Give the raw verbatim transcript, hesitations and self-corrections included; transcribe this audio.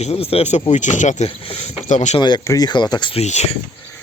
Ну, треба все повичищати. Та машина як приїхала, так стоїть.